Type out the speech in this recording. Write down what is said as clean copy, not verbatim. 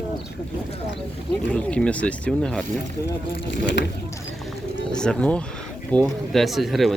Дуже такі м'ясисті, вони гарні. Далі. Зерно по 10 гривень.